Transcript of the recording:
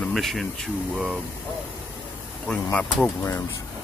A mission to bring my programs.